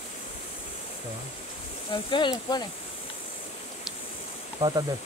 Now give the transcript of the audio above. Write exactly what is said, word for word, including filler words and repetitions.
¿A qué se les pone? Patas de